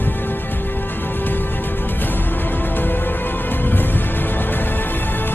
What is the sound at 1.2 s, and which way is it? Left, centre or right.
Music, left.